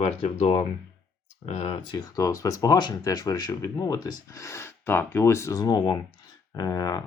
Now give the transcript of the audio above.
Конвертів до цих до спецпогашень, теж вирішив відмовитись. Так, і ось знову.